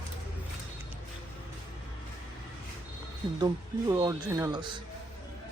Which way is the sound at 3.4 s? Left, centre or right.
Centre.